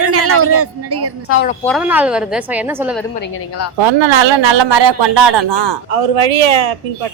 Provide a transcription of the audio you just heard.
நல்ல ஒரு நடிகர். ஸோ அவரோட பிறந்த நாள் வருது. ஸோ என்ன சொல்ல விரும்புறீங்க நீங்களா? பிறந்த நாள் நல்ல மாதிரியா கொண்டாடணும். அவர் வழியை பின்பற்ற.